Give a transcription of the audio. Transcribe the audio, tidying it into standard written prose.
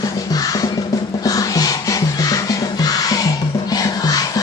(no speech)